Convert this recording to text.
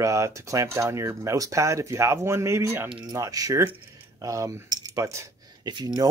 To clamp down your mouse pad if you have one, maybe. I'm not sure. But if you know